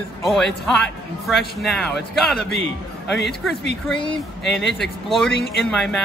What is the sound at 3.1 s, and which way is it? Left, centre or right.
Speech, left.